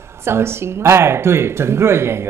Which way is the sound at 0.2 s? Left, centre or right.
Right.